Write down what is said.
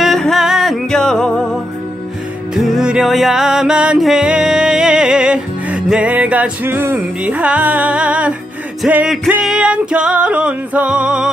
안겨 드려야만 해. 내가 준비한 제일 귀한 결혼선.